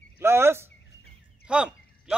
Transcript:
Class, thumb.